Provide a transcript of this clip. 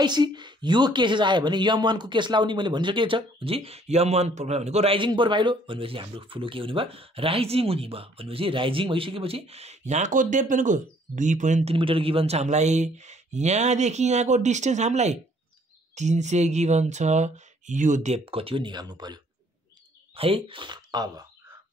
आइसी यो cases आयो भने M1को case लाउने मैले भनिसकेको छ। भनेपछि M1 profile भनेको राइजिङ प्रोफाइल हो। भनेपछि हाम्रो फ्लो के हुने भयो? राइजिङ हुने भयो। भनेपछि राइजिङ भइसकेपछि यहाँको डेप्थ भनेको 2.3 मिटर गिभन छ हामीलाई। यहाँदेखि यहाँको डिस्टेन्स हामीलाई 300 गिभन छ। यो डेप्थ कति हो निकाल्नु पर्यो है। अब।